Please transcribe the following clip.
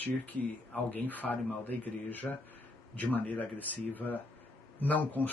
Que alguém fale mal da igreja de maneira agressiva, não.